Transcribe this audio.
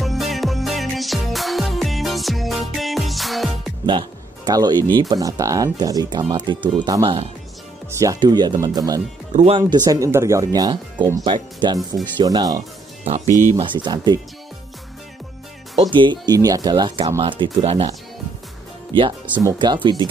Nah, kalau ini penataan dari kamar tidur utama. Syahdu ya teman-teman. Ruang desain interiornya kompak dan fungsional, tapi masih cantik. Oke, ini adalah kamar tidur anak. Ya, semoga V3.